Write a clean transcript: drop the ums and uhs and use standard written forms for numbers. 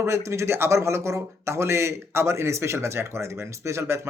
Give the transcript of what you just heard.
তুমি যদি আবার ভালো করো, তাহলে আবার এনে স্পেশাল ব্যাচে অ্যাড করাই দিবেন। Special batch.